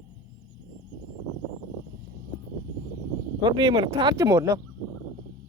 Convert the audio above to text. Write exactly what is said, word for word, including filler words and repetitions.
รถนี่เหมือนคลัตช์จะหมดเนาะ